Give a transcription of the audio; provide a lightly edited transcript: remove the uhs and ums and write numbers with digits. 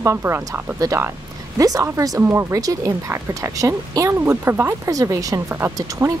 Bumper on top of the dot. This offers a more rigid impact protection and would provide preservation for up to 20.